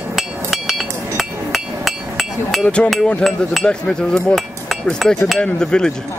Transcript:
Fella told me one time that the blacksmith was the most respected man in the village.